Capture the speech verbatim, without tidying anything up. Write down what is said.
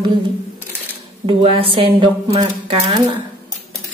Dua sendok makan.